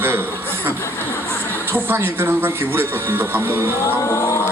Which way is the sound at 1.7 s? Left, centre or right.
Right.